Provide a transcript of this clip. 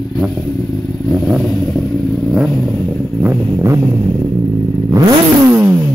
(no speech)